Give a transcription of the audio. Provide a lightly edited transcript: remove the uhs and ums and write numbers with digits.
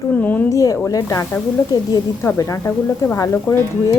একটু নুন দিয়ে ওলের ডাঁটাগুলোকে দিয়ে দিতে হবে। ডাঁটাগুলোকে ভালো করে ধুয়ে।